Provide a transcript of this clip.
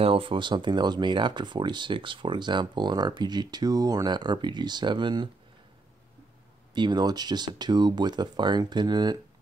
Now, if it was something that was made after 46, for example, an RPG-2 or an RPG-7, even though it's just a tube with a firing pin in it,